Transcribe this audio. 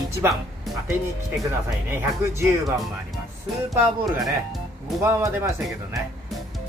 1番当てに来てくださいね。110番もあります。スーパーボールがね、5番は出ましたけどね。